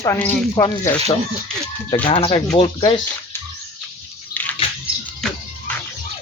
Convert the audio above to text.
Aning kuan, guys, oh. Daghan na kay bolt, guys.